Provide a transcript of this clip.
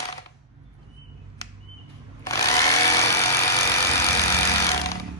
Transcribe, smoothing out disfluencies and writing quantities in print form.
(no speech)